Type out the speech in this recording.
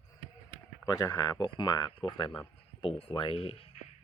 ก็จะหาพวกหมากพวกอะไรมาปลูกไว้